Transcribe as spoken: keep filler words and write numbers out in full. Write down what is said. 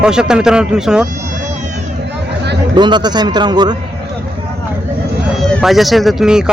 पाहू शकता मित्रांनो तुम्ही समोर, दोन दाताच आहे मित्रांनो गोर. पाहिजे असेल तर तुम्ही.